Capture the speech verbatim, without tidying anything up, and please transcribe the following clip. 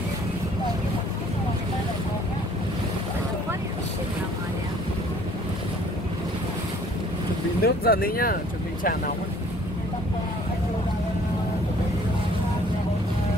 Chuẩn bị nước dần đi nhá, chuẩn bị trà nóng.